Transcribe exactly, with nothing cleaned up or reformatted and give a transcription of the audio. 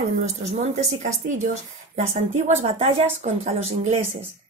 En nuestros montes y castillos las antiguas batallas contra los ingleses.